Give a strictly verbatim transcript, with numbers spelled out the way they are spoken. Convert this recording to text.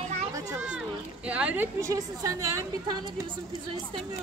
O da çalışmıyor. E hayret bir şeysin sen de hem bir tane diyorsun pizza istemiyorum.